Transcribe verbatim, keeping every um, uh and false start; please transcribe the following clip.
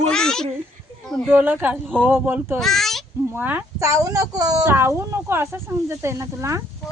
डोलं का हो बोलतोय मग. चावू नको. चावू नको असं समजत आहे ना तुला.